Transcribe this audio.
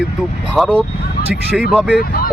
কিন্তু ভারত ঠিক সেইভাবে।